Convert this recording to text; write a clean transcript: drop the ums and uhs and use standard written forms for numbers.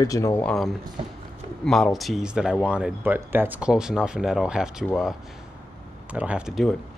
Original Model Ts that I wanted, but that's close enough, and that'll have to do it.